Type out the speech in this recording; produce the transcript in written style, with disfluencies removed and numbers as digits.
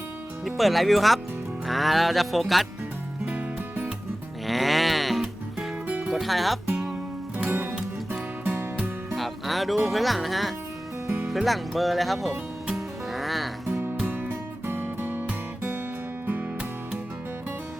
นี่เปิด live view ครับ เราจะโฟกัส แหม กดถ่ายครับ ครับดูพื้นหลังนะฮะ พื้นหลังเบลอเลยครับผม